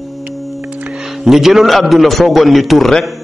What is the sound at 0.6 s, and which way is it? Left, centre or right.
Music, right.